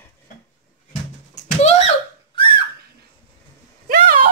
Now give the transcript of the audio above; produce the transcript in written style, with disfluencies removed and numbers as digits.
No!